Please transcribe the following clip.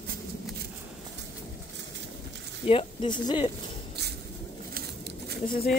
Yep, this is it. This is it.